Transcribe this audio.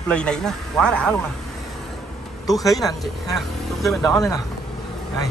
Ly này nó quá đã luôn nè. Túi khí nè anh chị ha, túi khí bên đó nữa nè. Đây.